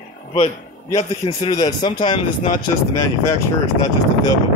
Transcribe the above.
But you have to consider that sometimes it's not just the manufacturer, it's not just the failed.